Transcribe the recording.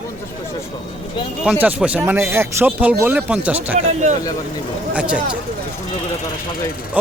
50 পয়সা, মানে 100 ফল বললে 50 টাকা। আচ্ছা আচ্ছা।